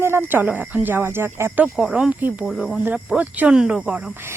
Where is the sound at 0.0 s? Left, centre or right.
Right.